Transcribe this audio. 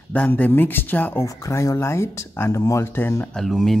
than the mixture of cryolite and molten aluminium.